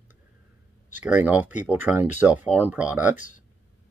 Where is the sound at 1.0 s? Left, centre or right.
Centre.